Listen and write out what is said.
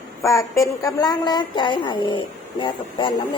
ฝากเป็นกำลังแรงใจให้แม่สมแป้นนำ